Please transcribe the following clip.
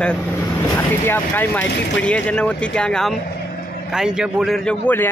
आतेती आप काई माहिती पडी है, जना वती क्या हम काई जे बोले जो बोले।